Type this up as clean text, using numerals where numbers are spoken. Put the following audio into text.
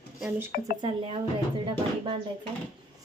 अनुष्काचं चाललंय आवरायचं, डबाही बांधायचा.